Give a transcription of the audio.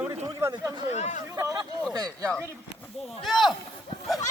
우리 돌기만 해. 오케이, 야.